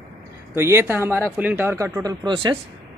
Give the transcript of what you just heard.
तो ये था हमारा कूलिंग टावर का टोटल प्रोसेस।